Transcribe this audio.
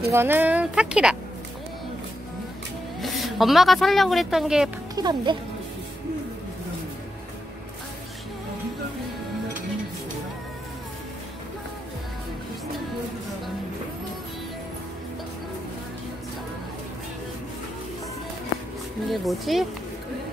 이거는 파키라. 엄마가 살려고 그랬던 게 파키라인데. 이게 뭐지?